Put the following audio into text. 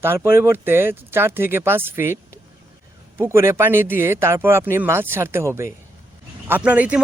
তার পরিবর্তে 4 থেকে 5 ফিট পুকুরে পানি দিয়ে তারপর আপনি মাছ ছাড়তে হবে। আপনারা ইতিমধ্যে।